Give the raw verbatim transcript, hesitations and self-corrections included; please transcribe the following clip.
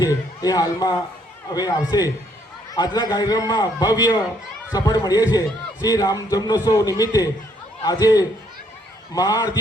એ હાલમાં હવે આવશે. આજના કાર્યક્રમમાં ભવ્ય સફળ મળીએ છે. શ્રી રામ જન્મોત્સવ નિમિત્તે આજે મહાઆરતી.